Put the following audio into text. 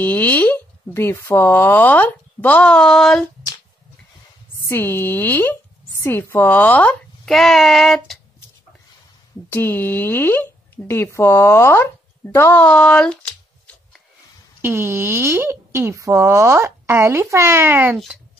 B for ball. C, C for cat. D, D for doll. E, E for elephant.